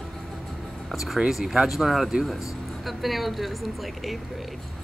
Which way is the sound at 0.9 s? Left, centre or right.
Centre.